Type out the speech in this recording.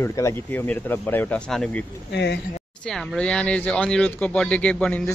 लागि थियो मेरो तर्फबाट एउटा सानो गिफ्ट। ए चाहिँ हाम्रो यहाँनिर चाहिँ अनिरुद्धको बर्थडे केक बनिँदैछ।